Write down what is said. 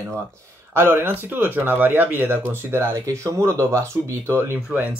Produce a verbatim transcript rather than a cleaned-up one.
Allora, innanzitutto c'è una variabile da considerare, che Shomurodov ha subito l'influenza.